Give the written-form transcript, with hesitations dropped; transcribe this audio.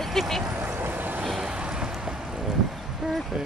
Yeah. Okay.